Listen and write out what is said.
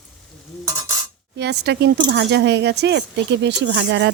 পেঁয়াজটা কিন্তু ভাজা হয়ে গেছে, এর থেকে বেশি ভাজার আর